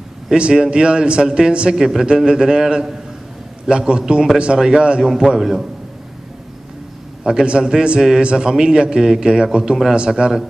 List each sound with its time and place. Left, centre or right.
0.4 s a man's voice: right
1.8 s a man's voice: centre
5.0 s speech: centre
7.2 s a man's voice: right